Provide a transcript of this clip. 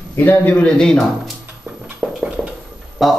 إذا نديرو لدينا.